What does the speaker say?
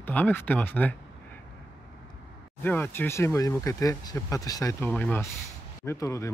雨降ってますね。では中心部に向けて出発したいと思います。メトロで。